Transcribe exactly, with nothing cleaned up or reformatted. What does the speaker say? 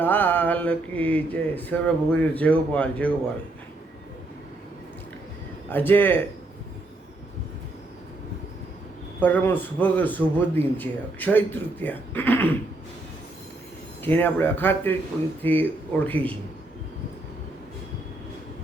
લાલ કી જય. સર્વ ભગવતી જય ગોપાલ, જય ગોપાલ. આજે પરમ શુભ શુભ દિન છે, અક્ષય તૃતીયા, જેને આપણે અખાત્રીજથી ઓળખી છીએ.